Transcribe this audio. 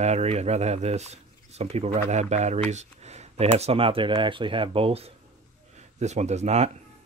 Battery, I'd rather have this. Some people rather have batteries. They have some out there that actually have both. This one does not.